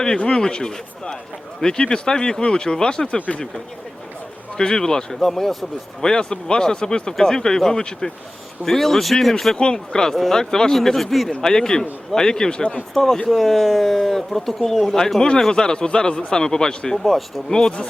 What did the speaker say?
Їх вилучили? На якій підставі їх вилучили? Ваша це вказівка? Скажіть, будь ласка. Да, моя особиста. Ваша особиста вказівка і вилучити розбійним шляхом вкрасти, так? Це ваша Ні, не вказівка? розбійним. А яким? Не розбійним. А яким шляхом? На підставах протоколу огляду. А можна його зараз, от зараз саме побачити? Побачите. Ну от.